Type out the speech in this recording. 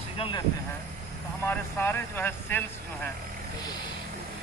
Oxygen लेते हैं तो हमारे सारे जो है सेल्स जो हैं।